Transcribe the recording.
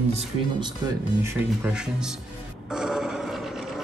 The screen looks good, initial impressions.